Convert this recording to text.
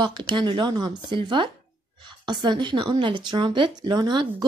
كانوا لونهم silver. أصلا إحنا قلنا الترامبت لونها.